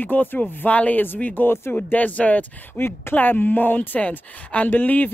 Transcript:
Go through valleys, we go through deserts, we climb mountains. And believe